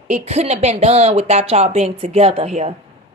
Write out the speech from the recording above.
It couldn't have been done without y'all being together here.